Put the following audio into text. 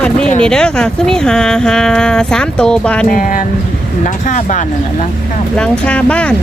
นี่นี่เด้อค่ะ คือมีหาหาสามโตบาน แมนหลังคาบ้านนั่นน่ะหลังคา หลังคาบ้าน